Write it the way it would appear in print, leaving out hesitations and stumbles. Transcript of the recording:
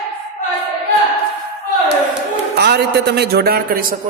આ રીતે તમે જોડાણ કરી શકો.